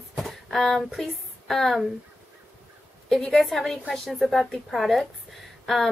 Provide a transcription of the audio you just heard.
Please, if you guys have any questions about the products,